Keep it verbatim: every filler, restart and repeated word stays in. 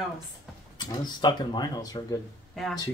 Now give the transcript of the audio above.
Nose. I was stuck in my nose for a good Yeah. two.